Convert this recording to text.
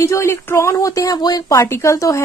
जो इलेक्ट्रॉन होते हैं वो एक पार्टिकल तो है।